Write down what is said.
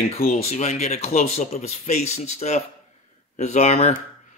Cool. See if I can get a close-up of his face and stuff. His armor.